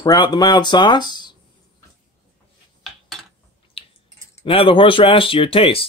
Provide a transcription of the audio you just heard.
Pour out the mild sauce. And add the horseradish to your taste.